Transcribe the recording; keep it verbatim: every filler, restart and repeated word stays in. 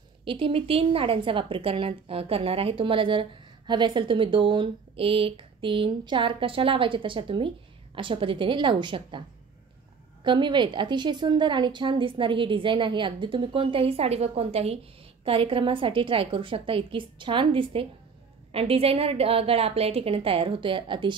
इथे मी तीन नाड्यांचा वापर करणार करणार आहे. तुम्हाला जर हवे असेल तुम्ही दोन, एक, तीन, चार कशा लावायच्या तशा तुम्ही अशा पद्धतीने लावू शकता. कमी वेळेत अतिशय सुंदर आणि छान दिसणारी ही डिझाईन आहे. अगदी तुम्ही कोणत्याही साडीवर कोणत्याही कार्यक्रमासाठी ट्राय करू शकता, इतकी छान दिसते आणि डिझायनर गळा आपल्या या ठिकाणी तयार होतोय अतिशय.